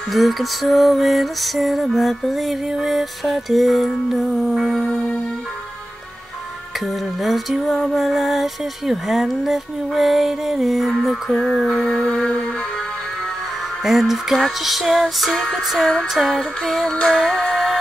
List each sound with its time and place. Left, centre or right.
0.1 s music: centre
4.8 s music: left
7.2 s music: centre
11.6 s music: centre
13.8 s music: centre
17.3 s music: centre